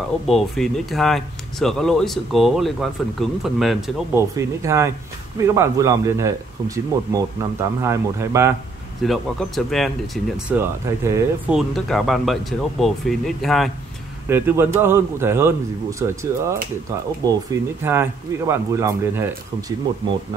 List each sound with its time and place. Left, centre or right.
0.3 s speech: centre
4.4 s speech: centre
9.0 s speech: centre
14.3 s speech: centre